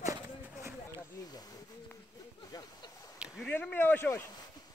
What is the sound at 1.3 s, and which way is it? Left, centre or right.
Snake, left.